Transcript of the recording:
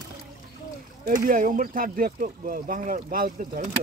এই বিয়ে ওমর থার দু একটা বাংলা বাউতে ধরেন তো।